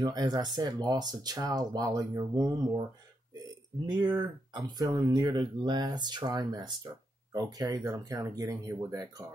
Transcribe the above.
As I said, lost a child while in your womb or near, I'm feeling near the last trimester, okay, that I'm kind of getting here with that card.